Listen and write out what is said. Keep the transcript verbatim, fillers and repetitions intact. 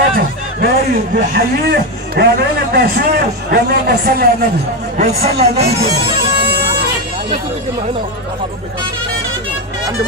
مؤيد بيحييه وهنقول الدهشور، واللهم صل على النبي ونصلي على النبي كده.